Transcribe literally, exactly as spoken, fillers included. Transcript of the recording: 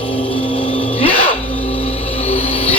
Yeah!